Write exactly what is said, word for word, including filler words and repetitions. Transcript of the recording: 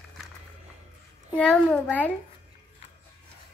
ना मोबाईल.